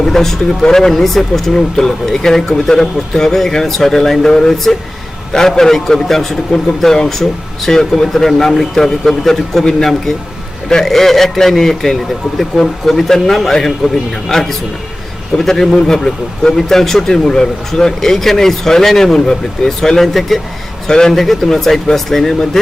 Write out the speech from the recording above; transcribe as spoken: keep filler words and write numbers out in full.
কবিতাংশটিকে পড়ো বা নিচের প্রশ্নগুলোর উত্তর লেখো। এখানে এই কবিতাটা পড়তে হবে, এখানে ছয়টা লাইন দেওয়া রয়েছে। তারপরে এই কবিতাংশটি কোন কবিতার অংশ সেই কবিতাটার নাম লিখতে হবে, কবিতাটির কবির নামকে, এটা এক লাইনে এক লাইন লিখতে হবে। কবিতা কোন কবিতার নাম আর এখানে কবির নাম, আর কিছু না। কবিতাটির মূল ভাব লেখো, কবিতাংশটির মূল ভাব লেখো। সুতরাং এইখানে এই ছয় লাইনের মূল ভাব লিখতে হবে। এই ছয় লাইন থেকে ছয় লাইন থেকে তোমরা চার পাঁচ লাইনের মধ্যে।